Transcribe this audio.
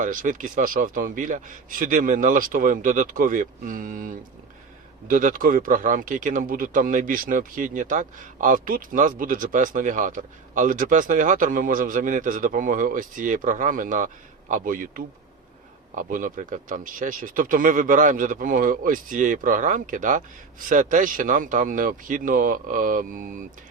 Швидкість вашого автомобіля. Сюди ми налаштовуємо додаткові програмки, які нам будуть там найбільш необхідні. Так? А тут в нас буде GPS-навігатор. Але GPS-навігатор ми можемо замінити за допомогою ось цієї програми на або YouTube, або, наприклад, там ще щось. Тобто ми вибираємо за допомогою ось цієї програмки, да, все те, що нам там необхідно.